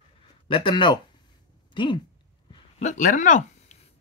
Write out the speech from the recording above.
Let them know. Dean, look, let them know.